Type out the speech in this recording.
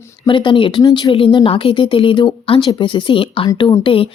మరి తను ఎటు నుంచి వెళ్ళిందో నాకైతే తెలీదు అని చెప్పేసి అంటూ ఉంటే.